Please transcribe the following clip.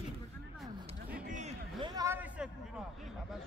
Nenahraj se, kurva!